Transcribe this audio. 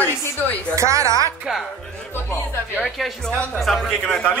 42. Caraca! Eu tô lisa, velho. Pior que a agiota. Sabe por que que não é tá